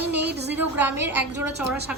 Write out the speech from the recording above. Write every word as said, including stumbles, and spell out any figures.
Eight zero গ্রামের এক জোড়া চওড়া।